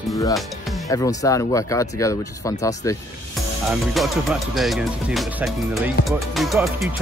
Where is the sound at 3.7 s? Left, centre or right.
Centre.